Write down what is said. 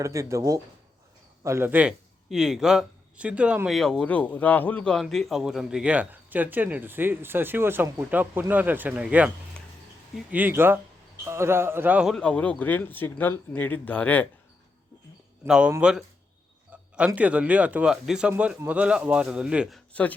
ನಡೆದಿದ್ದವು. ಅಲ್ಲದೆ ಈಗ ಸಿದ್ದರಾಮಯ್ಯ ಅವರು ರಾಹುಲ್ ಗಾಂಧಿ ಅವರೊಂದಿಗೆ ಚರ್ಚೆ ನಡೆಸಿ ಸಚಿವ ಸಂಪುಟ ಪುನರ್ರಚನೆಗೆ ಈಗ ರಾಹುಲ್ ಅವರು ಗ್ರೀನ್ ಸಿಗ್ನಲ್ ನೀಡಿದ್ದಾರೆ. ನವೆಂಬರ್ ಅಂತ್ಯದಲ್ಲಿ ಅಥವಾ ಡಿಸೆಂಬರ್ ಮೊದಲ ವಾರದಲ್ಲಿ ಸಚಿವ.